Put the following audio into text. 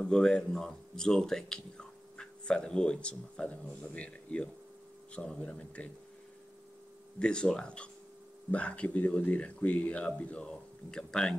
Governo zootecnico. Fate voi, insomma, fatemelo sapere, io sono veramente desolato. Ma che vi devo dire, qui abito in campagna.